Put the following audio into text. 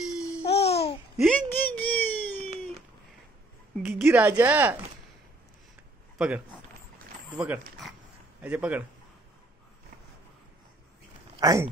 Gigi Gigi राजा, पकड़ पकड़, अच्छा पकड़।